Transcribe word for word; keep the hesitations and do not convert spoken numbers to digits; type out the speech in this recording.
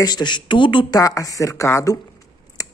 Estas tudo tá acercado.